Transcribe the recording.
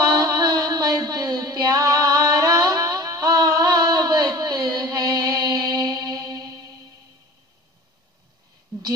अहमद प्यारा आवत है।